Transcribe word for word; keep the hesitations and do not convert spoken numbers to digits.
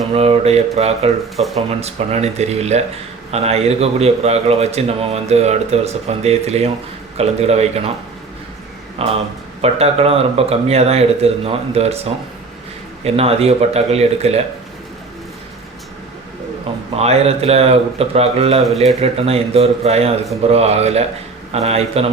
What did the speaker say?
நம்மளுடைய புறாக்கள் பர்ஃபார்மன்ஸ் பண்ணான்னு தெரியல. ஆனால் இருக்கக்கூடிய புறாக்களை வச்சு நம்ம வந்து அடுத்த வருஷ பந்தயத்துலேயும் கலந்துக்கிட வைக்கணும். பட்டாக்களும் ரொம்ப கம்மியாக தான் எடுத்திருந்தோம் இந்த வருஷம். இன்னும் அதிக பட்டாக்கள் எடுக்கலை. ஆயிரத்தில் விட்ட புறாக்களில் லேட் ரிட்டனாக எந்த ஒரு புறாயும் அதுக்கு பிறகு ஆகலை. ஆனால் இப்போ நம்ம.